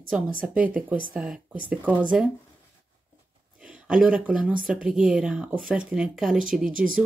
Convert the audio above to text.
Insomma, sapete queste cose? Allora con la nostra preghiera offerta nel calice di Gesù.